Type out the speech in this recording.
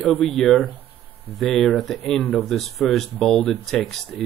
Over here, there at the end of this first bolded text